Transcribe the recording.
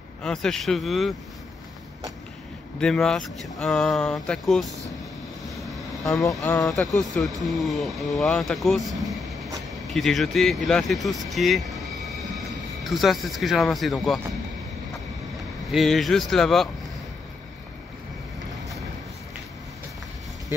Un sèche-cheveux, des masques, un tacos, un tacos tout, voilà, un tacos qui était jeté. Et là c'est tout ce qui est, tout ça c'est ce que j'ai ramassé donc quoi. Et juste là-bas.